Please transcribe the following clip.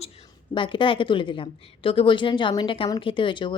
বাকিটা তাকে তুলে দিলাম। তোকে বলছিলাম চাউমিনটা কেমন খেতে হয়েছে, ও।